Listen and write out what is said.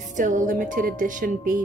Still a limited edition baby.